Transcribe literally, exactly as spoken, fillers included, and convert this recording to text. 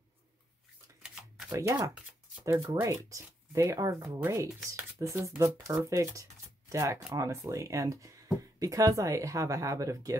But yeah, they're great. They are great. This is the perfect deck, honestly. And because I have a habit of gifting